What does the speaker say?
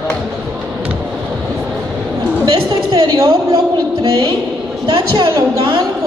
Best Exterior, locul 3, Dacia Logan.